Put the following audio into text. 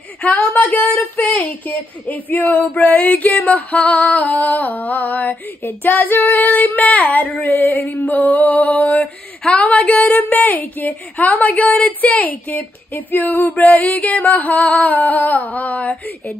How am I gonna fake it if you're breaking my heart? It doesn't really matter anymore. How am I gonna make it? How am I gonna take it if you're breaking my heart? It